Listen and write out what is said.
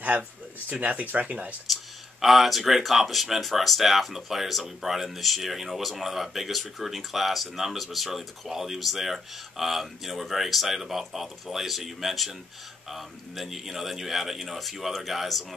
Have student athletes recognized? It's a great accomplishment for our staff and the players that we brought in this year. You know, it wasn't one of our biggest recruiting class in numbers, but certainly the quality was there. You know, we're very excited about all the players that you mentioned. Then you added, a few other guys.